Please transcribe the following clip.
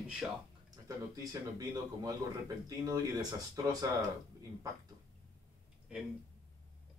Shock. Esta noticia nos vino como algo repentino y desastrosa impacto. And